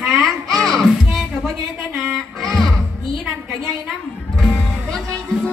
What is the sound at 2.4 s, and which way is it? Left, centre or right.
Music, centre.